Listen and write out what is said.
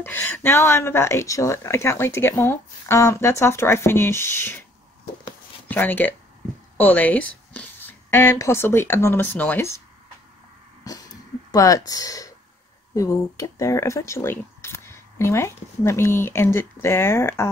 Now I'm about 8 short. I can't wait to get more. That's after I finish trying to get all these. And possibly Anonymous Noiz. But we will get there eventually. Anyway, let me end it there.